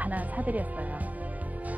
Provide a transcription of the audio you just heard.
하나 사드렸어요.